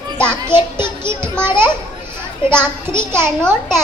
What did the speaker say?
ডাকের টিকিট মারে? রাত্রি কেন?